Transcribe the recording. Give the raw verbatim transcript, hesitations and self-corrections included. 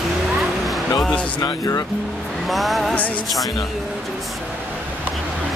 No, this is not Europe. This is China.